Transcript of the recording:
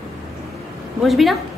বসবি না?